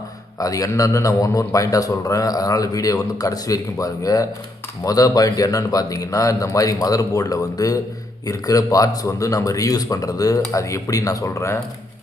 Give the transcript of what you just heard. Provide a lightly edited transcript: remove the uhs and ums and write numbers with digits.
அது என்னன்னு நான் ஒன் ஒன் பாயிண்ட்டாக சொல்கிறேன். அதனால் வீடியோ வந்து கடைசி வரைக்கும் பாருங்கள். மொதல் பாயிண்ட் என்னன்னு பார்த்தீங்கன்னா, இந்த மாதிரி மதர் போர்டில் வந்து இருக்கிற பார்ட்ஸ் வந்து நம்ம ரீயூஸ் பண்ணுறது, அது எப்படி நான் சொல்கிறேன்.